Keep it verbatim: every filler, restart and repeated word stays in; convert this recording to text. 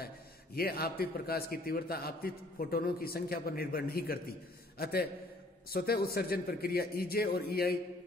है। यह आपतित प्रकाश की तीव्रता आपतित फोटोनों की संख्या पर निर्भर नहीं करती। अतः स्वतः उत्सर्जन प्रक्रिया ई जे और ई आई।